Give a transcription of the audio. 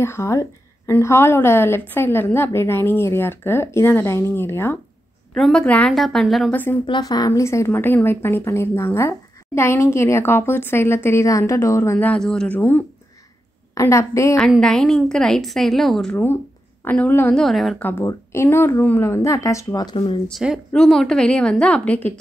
Hall and ஹாலோட left சைடில் இருந்து அப்படியே டைனிங் ஏரியா இருக்குது. இதுதான் அந்த டைனிங் ஏரியா. ரொம்ப கிராண்டாக பண்ணல, ரொம்ப சிம்பிளாக ஃபேமிலி சைடு மட்டும் இன்வைட் பண்ணியிருந்தாங்க. டைனிங் ஏரியாவுக்கு ஆப்போசிட் சைடில் தெரியுற அந்த டோர் வந்து அது ஒரு ரூம். அண்ட் அப்படியே அண்ட் டைனிங்க்கு ரைட் சைடில் ஒரு ரூம். அண்ட் உள்ளே வந்து ஒரே ஒரு கபோர்ட். இன்னொரு ரூமில் வந்து அட்டாச்ட் பாத்ரூம் இருந்துச்சு. ரூமை விட்டு வெளியே வந்து அப்படியே கிச்சன்.